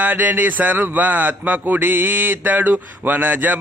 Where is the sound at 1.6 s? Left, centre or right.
Right.